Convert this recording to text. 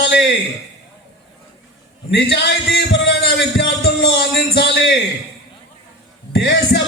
నిజాయితీపరులైన విద్యార్థులను అందించాలి. దేశ.